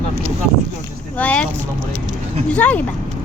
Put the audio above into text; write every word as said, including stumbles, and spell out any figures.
Gayet İstanbul'dan buraya gidiyoruz. Güzel gibi.